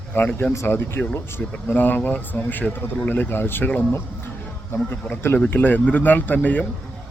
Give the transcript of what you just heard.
കാണിക്കാൻ സാധിക്കുകയുള്ളൂ. ശ്രീ പത്മനാഭ സ്വാമി ക്ഷേത്രത്തിനുള്ളിലെ കാഴ്ചകളൊന്നും നമുക്ക് പുറത്ത് ലഭിക്കില്ല. എന്നിരുന്നാൽ തന്നെയും